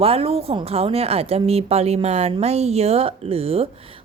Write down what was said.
ว่าลูกของเขาเนี่ยอาจจะมีปริมาณไม่เยอะหรือ